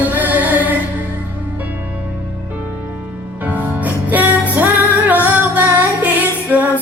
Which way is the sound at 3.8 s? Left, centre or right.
Right.